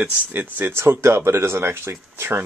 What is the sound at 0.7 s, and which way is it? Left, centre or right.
Speech, right.